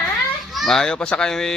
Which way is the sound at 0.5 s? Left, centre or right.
Centre.